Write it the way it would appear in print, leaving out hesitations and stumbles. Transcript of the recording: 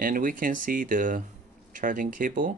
And we can see the charging cable.